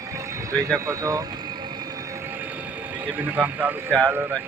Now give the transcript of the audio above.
જોઈ શકો છો, જેસીબીનું કામ ચાલુ છે હાલ.